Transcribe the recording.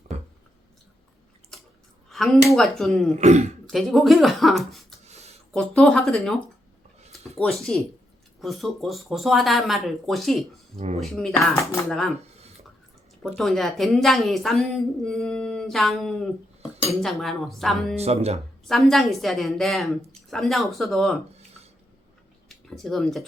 항구가 준 돼지고기가 고소하거든요. 꽃이 고소하다는 말을 꽃입니다. 여기다가 보통 이제 된장이 쌈장, 된장 뭐라노? 쌈장. 쌈장이 있어야 되는데 쌈장 없어도 지금 이제.